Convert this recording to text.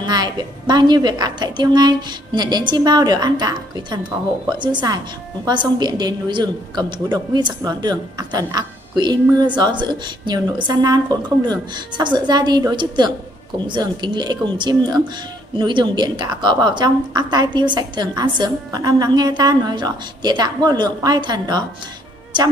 Ngài bao nhiêu việc ác thảy tiêu ngay, nhận đến chim bao đều ăn cả. Quỷ thần phò hộ của dư xài, muốn qua sông biển đến núi rừng, cầm thú độc nguy giặc đón đường, ác thần ác quỷ mưa gió dữ, nhiều nỗi gian nan khốn không lường, sắp sửa ra đi đối trước tượng, cúng dường kính lễ cùng chiêm ngưỡng, núi rừng biển cả có vào trong, ác tai tiêu sạch thường an sướng. Quan Âm lắng nghe ta nói rõ, Địa Tạng vô lượng oai thần đó. Trăm.